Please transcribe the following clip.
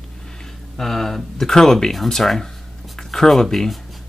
The curl of B, I'm sorry, curl of B.